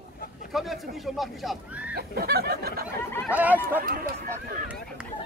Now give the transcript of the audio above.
Ich komme jetzt zu dich und mach dich ab. Ja, ich komm nur das Paket.